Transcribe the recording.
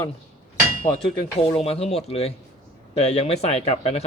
ถอดชุดกันโคลงลงมาทั้งหมดเลย แต่ยังไม่ใส่กลับกันนะครั